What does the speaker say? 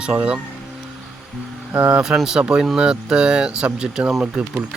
സ്വാഗതം. ഫ്രണ്ട്സ്, അപ്പോൾ ഇന്നത്തെ സബ്ജക്റ്റ് നമുക്ക്.